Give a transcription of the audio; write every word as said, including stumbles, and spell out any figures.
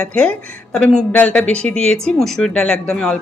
সাথে। তবে মুগ ডালটা বেশি দিয়েছি, মুসুর ডাল একদমই অল্প।